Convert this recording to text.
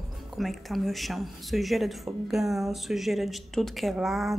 Como é que tá o meu chão? Sujeira do fogão, sujeira de tudo que é lado.